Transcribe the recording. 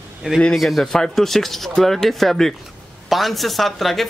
Cleaning के अंदर 5 to 6 colour के फैब्रिक, 5 से 7 तरह के।